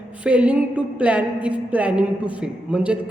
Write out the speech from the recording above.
Failing to plan is planning to fail. म्हणजेच.